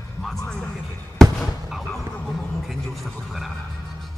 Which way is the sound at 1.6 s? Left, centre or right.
Centre.